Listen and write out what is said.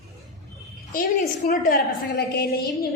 Evening school விட்டு வர பசங்களுக்கு இல்லை ஈவினிங்.